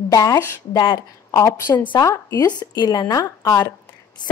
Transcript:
Dash there. ஆப்ஷன்ஸாக is இல்லைனா R.